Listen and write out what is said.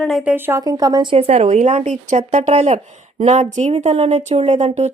అయితే shocking comments చేశారు. ఇలాంటి చెత్త ట్రైలర్ నా జీవితంలోనే చూడలేదంటూ.